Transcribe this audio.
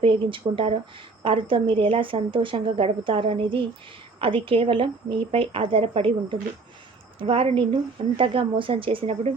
ఉపయోగించుకుంటారో, వారితో మీరు ఎలా సంతోషంగా గడుపుతారో అనేది అది కేవలం మీపై ఆధారపడి ఉంటుంది. వారు నిన్ను అంతగా మోసం చేసినప్పుడు.